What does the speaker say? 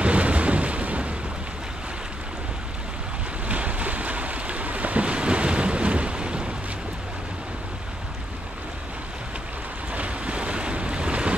(no speech)